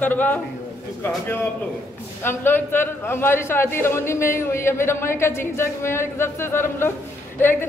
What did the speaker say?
करवाओ। तो कहाँ के हो आप लोग? हम लोग सर, हमारी शादी रौनी में ही हुई है, मेरा मायका झींझक में है। जब से सर हम लोग एक दिन।